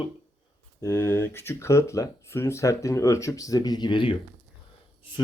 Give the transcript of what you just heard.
Küçük kağıtla suyun sertliğini ölçüp size bilgi veriyor.